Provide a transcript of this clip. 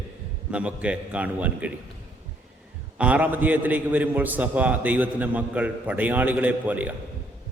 നമുക്ക് കാണുവാൻ കഴിയും. ആറാം അധ്യായത്തിലേക്ക് വരുമ്പോൾ സഭ ദൈവത്തിന്റെ മക്കൾ പടയാളികളെ പോലെയാണ്.